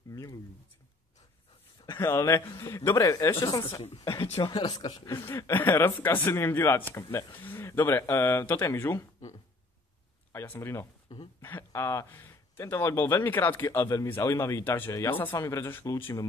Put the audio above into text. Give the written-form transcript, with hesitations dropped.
Milujúcim. Ale ne. Dobre, ešte som sa... Čo? Rozkošným. Rozkazeným diváčikom. Ne. Dobre, toto je Mižu. A ja som Rino. A tento vlog bol veľmi krátky a veľmi zaujímavý, takže ja sa s vami preto lúčim.